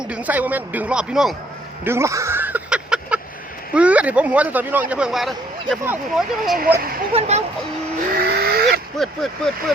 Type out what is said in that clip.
ดึงไส้ว่าแม่นดึงรอบพี่น้อง ดึงรอบ ปื๊ดให้ผมหัวจะต่อพี่น้องอย่าเพิ่งว่านะอย่าเพิ่ง หัวจะเห็นหัวผู้เพิ่นเบา ปืดปืดปืดปืด